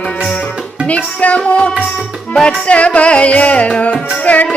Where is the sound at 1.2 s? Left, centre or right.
Left.